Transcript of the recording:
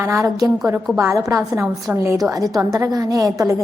అనారోగ్యం కొరకు బాధపడాల్సిన అవసరం లేదు. అది తొందరగానే తొలగి.